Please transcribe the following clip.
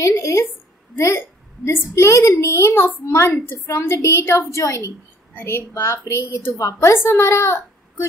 Is the display the name of month from the date of joining. अरे बाप रे, ये तो वापस हमारा।